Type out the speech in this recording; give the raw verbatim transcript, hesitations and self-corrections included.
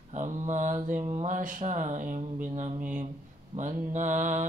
Hammazim masya'im binamim. Manna.